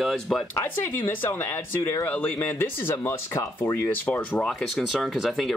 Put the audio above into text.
Does, but I'd say if you missed out on the Attitude Era Elite, man, this is a must cop for you as far as Rock is concerned, because I think it